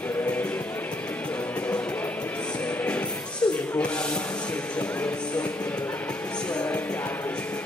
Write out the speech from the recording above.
So you grab my shirt, your so good. Swear to God, this.